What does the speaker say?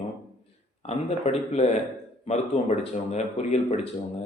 அந்த படிப்பில் மருத்துவம் படித்தவங்க, பொறியியல் படித்தவங்க.